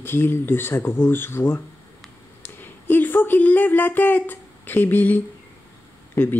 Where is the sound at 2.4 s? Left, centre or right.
Left.